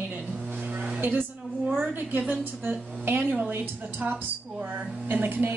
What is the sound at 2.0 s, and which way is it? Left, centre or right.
A woman's voice, right.